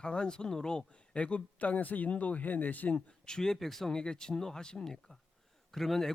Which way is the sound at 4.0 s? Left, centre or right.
Centre.